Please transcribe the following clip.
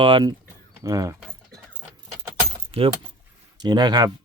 อน ปึ๊บ นี่นะครับ